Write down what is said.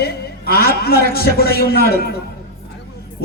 ఆత్మరక్షకుడై ఉన్నాడు.